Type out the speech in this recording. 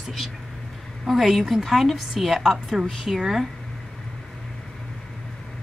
Okay, you can kind of see it up through here.